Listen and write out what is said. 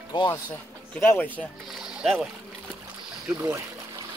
Go on, Sam. Go that way, Sam. That way. Good boy.